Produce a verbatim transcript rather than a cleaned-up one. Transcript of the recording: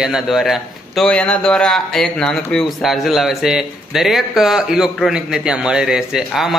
એના દ્વારા તો એના દ્વારા એક નાનકડું એવું ચાર્જર લાવે છે, દરેક ઇલેક્ટ્રોનિકને ત્યાં મળી રહેશે. આ.